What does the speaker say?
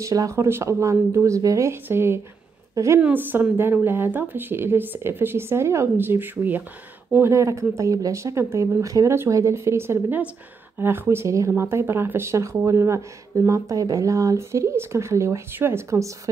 الآخر ان شاء الله ندوز به غير حتى غير نص رمضان ولا هذا، فاش يسالي عاود نجيب شوية. وهنا راه كنطيب العشاء، كنطيب المخمرات. وهذا الفريت البنات راه خويت عليه الماء طيب، راه فاش نخوي الماء طيب على الفريت كنخليه واحد شوية عاد كنصفي.